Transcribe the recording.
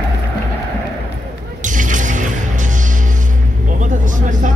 お待たせしました。